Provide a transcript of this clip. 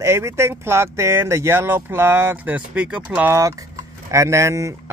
Everything plugged in, the yellow plug, the speaker plug, and then